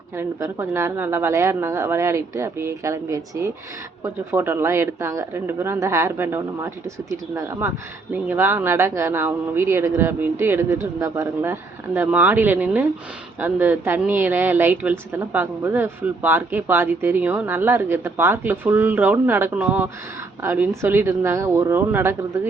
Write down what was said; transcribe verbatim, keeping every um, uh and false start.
ரெண்டு பேரும் கொஞ்ச நேரம் நல்லா விளையாடினாங்க. விளையாடிட்டு அப்படியே கிளம்பியாச்சு. கொஞ்சம் ஃபோட்டோலாம் எடுத்தாங்க. ரெண்டு பேரும் அந்த ஹேர் பேண்டை ஒன்று மாட்டிட்டு சுற்றிட்டு இருந்தாங்க. அம்மா நீங்கள் வா நடங்க, நான் உங்கள் வீடியோ எடுக்கிறேன் அப்படின்ட்டு எடுத்துகிட்டு இருந்தா பாருங்களேன். அந்த மாடியில் நின்று அந்த தண்ணியில் லைட் வெளிச்சத்தெல்லாம் பார்க்கும்போது ஃபுல் பார்க்கே பாதி தெரியும். நல்லா இருக்குது. இந்த பார்க்கில் ஃபுல் ரவுண்ட் நடக்கணும் அப்படின்னு சொல்லிட்டு இருந்தாங்க. ஒரு ரவுண்ட் நடக்கிறதுக்கு.